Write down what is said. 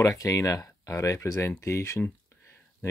A kind of a representation. Now